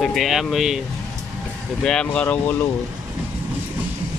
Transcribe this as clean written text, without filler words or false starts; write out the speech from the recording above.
BBM iki. BBM karo wulu.